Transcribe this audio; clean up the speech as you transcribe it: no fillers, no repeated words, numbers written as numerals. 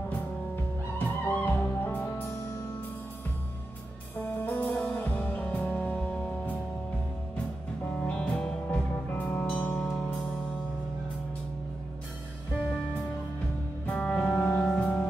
(no speech)